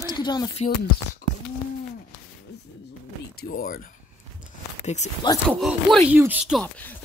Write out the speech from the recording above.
To go down the field and score. This is way too hard. Pick six. Let's go. What a huge stop.